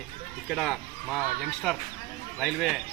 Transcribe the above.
ఇక్కడ మా youngster railway.